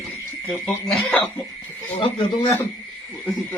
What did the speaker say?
เกือบตกน้ำ โอ้ เกือบตกน้ำ